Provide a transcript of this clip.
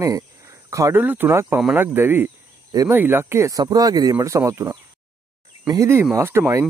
කඩුළු 3ක් පමණක් දැවී එම ඉලක්කය සපුරා ගැනීමට සමත් වුණා. මෙහිදී මාස්ටර් මයින්ඩ්.